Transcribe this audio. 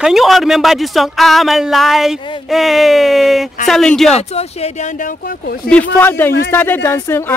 Can you all remember this song? I'm Alive. Hey, Celine Dion. Before then, you started dancing.